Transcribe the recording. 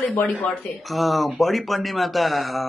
बढी पढ्थे? बढी पढ्नेमा त।